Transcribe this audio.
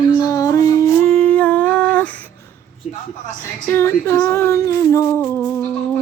Marias. Napaka-sexy. Ino.